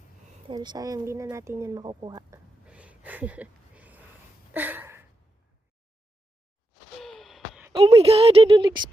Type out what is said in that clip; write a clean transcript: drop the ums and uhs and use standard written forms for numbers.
Pero sayang, di na natin yan makukuha. Oh my God, I don't expect.